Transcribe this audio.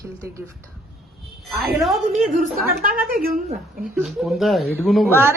ते गिफ्ट. आहे ना, तुम्ही दुरुस्त करता का ते घेऊन जा. कोणता आहे? हिटगू नको.